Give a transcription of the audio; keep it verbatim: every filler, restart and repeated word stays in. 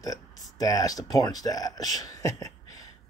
That stash, the porn stash.